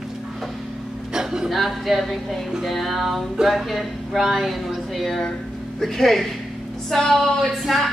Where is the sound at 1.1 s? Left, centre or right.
Centre.